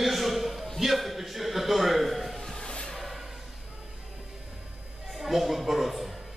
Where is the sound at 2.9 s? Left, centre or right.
Centre.